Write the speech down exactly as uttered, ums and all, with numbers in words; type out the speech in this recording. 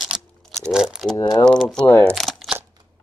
Yeah, he's a hell of a player.